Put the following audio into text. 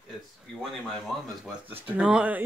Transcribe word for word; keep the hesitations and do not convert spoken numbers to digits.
It's you wanting my mom is what's disturbing. No.